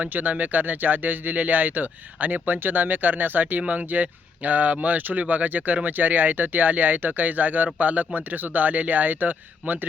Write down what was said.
पंचनामे करण्याचे आदेश दिलेले आहेत आणि पंचनामे करण्यासाठी मग जे महसूल विभागाचे कर्मचारी आहेत ते आले आहेत. काही जागेवर पालकमंत्रीसुद्धा आलेले आहेत. मंत्री.